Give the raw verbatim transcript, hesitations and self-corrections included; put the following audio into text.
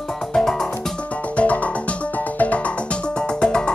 (no speech)